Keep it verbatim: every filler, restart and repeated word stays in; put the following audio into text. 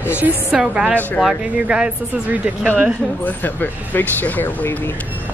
She's so bad at vlogging, you guys. This is ridiculous. Whatever. Makes your hair wavy.